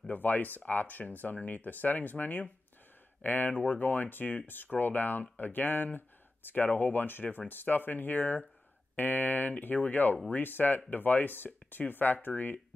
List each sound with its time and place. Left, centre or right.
0.0 s speech: left